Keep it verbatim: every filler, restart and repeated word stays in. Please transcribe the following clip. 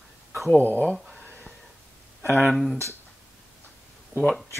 core. And what